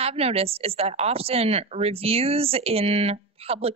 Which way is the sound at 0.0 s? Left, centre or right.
Right.